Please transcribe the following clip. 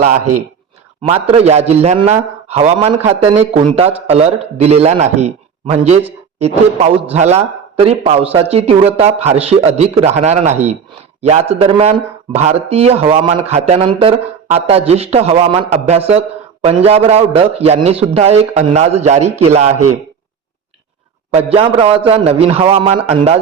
आहे. मात्र या जिल्ह्यांना हवामान खात्याने कोणताच अलर्ट दिलेला नाही. म्हणजेच येथे पाऊस झाला तरी पावसाची तीव्रता फारशी अधिक राहणार नाही. याच दरम्यान भारतीय हवामान खात्यानंतर आता ज्येष्ठ हवामान अभ्यासक पंजाबराव डख यांनी सुद्धा एक अंदाज जारी केला आहे. पंजाबरावाचा नवीन हवामान अंदाज.